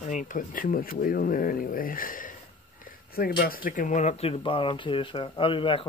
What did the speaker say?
I ain't putting too much weight on there anyways. Think about sticking one up through the bottom too, so I'll be back.